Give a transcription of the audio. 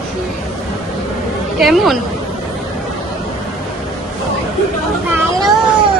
কেমন? ভালো।